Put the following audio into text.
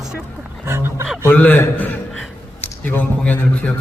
원래 이번 공연을 기획.